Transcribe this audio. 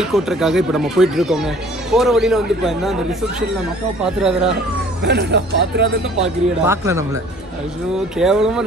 கோட்டருக்காக இப்போ நம்ம போயிட்டு இருக்கோங்க. போகிற வழியில் வந்து இப்போ என்ன அந்த ரிசப்ஷனில் மக்காவை பாத்துறாதடா, வேணாடா பாத்துறாதன்னு பார்க்குறியடா. பார்க்கல நம்மள. ஐயோ கேவலமாக.